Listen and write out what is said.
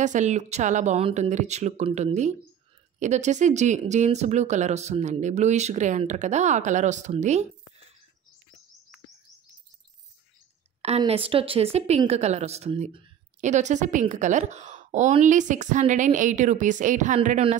అసలు లుక్ చాలా బాగుంటుంది, రిచ్ లుక్ ఉంటుంది. ఇది వచ్చేసి jeans blue colour వస్తుందండి, బ్లూయిష్ గ్రే అంటారు కదా, ఆ కలర్ వస్తుంది. అండ్ నెక్స్ట్ వచ్చేసి పింక్ కలర్ వస్తుంది. ఇది వచ్చేసి pink colour, only 680 rupees. 800 ఉన్న